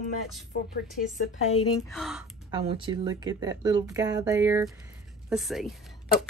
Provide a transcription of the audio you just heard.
Much for participating. I want you to look at that little guy there. Let's see. Oh,